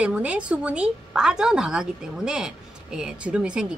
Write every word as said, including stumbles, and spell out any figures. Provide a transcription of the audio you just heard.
때문에 수분이 빠져나가기 때문에 예, 주름이 생기고.